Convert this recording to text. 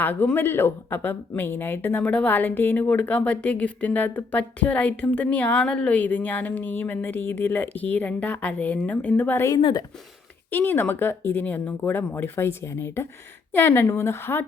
ആകുമല്ലോ. അപ്പം മെയിനായിട്ട് നമ്മുടെ വാലൻറ്റൈന് കൊടുക്കാൻ പറ്റിയ ഗിഫ്റ്റിന്റെ അകത്ത് പറ്റിയ ഒരു ഐറ്റം തന്നെയാണല്ലോ ഇത്, ഞാനും നീയും എന്ന രീതിയിൽ ഈ രണ്ട് അരയന്നം എന്ന് പറയുന്നത്. ഇനി നമുക്ക് ഇതിനെ ഒന്നും കൂടെ മോഡിഫൈ ചെയ്യാനായിട്ട് ഞാൻ 2-3 ഹാർട്ട്